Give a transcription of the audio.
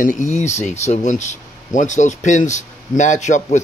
Easy. So once those pins match up with